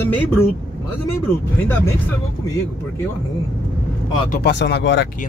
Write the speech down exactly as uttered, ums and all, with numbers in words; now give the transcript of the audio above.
É meio bruto, mas é meio bruto. Ainda bem que estragou comigo, porque eu arrumo. Ó, tô passando agora aqui.